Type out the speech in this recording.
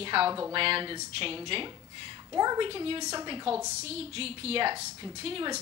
How the land is changing. Or we can use something called CGPS, Continuous